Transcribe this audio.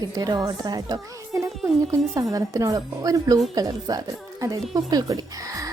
കിട്ടിയൊരു ഓർഡർ ആട്ടോ. ഇതിനകത്ത് കുഞ്ഞു കുഞ്ഞു സാധനത്തിനോടൊപ്പം ഒരു ബ്ലൂ കളർ സാധനം, അതായത് പൂക്കൾക്കൊടി.